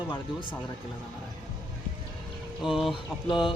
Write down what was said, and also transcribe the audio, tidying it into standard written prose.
वाढदिवस साजरा केला जाणार आहे. आपलं.